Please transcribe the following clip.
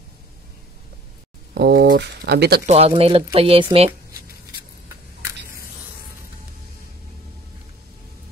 और अभी तक तो आग नहीं लग पाई है इसमें।